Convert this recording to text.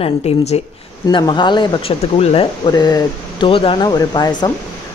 And team J. இந்த மகாலய பட்சத்துக்கு உள்ள ஒரு தோதான ஒரு பாயசம்.